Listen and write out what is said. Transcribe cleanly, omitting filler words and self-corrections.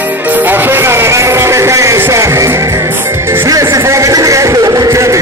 Afei na nananom abɛka yɛn nsa. CAC foɔ, mede mo yɛ kɔ ɔmo nkyɛn.